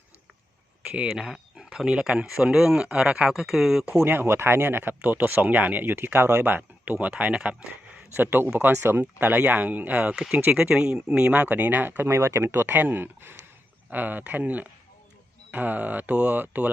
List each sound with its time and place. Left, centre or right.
0.9 s speech: centre
4.0 s speech: right; by 7.5 s centre
8.1 s speech: right
9.2 s speech: right
10.2 s speech: centre; by 12.0 s right
12.0 s speech: right